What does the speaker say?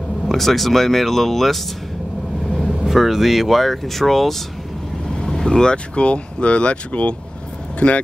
Looks like somebody made a little list for the wire controls, for the electrical connect.